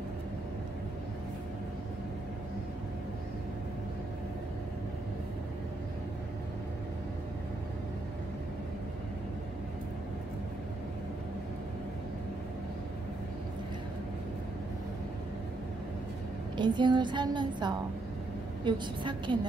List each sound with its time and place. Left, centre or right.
16.5 s a woman's voice: centre